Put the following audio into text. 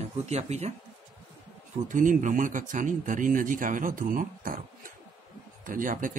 આકૃતિ આપી છે, પૃથ્વીની ભ્રમણ કક્ષાની ધરી નજીક આવેલો ધ્રુવનો તારો. તો જે આપણે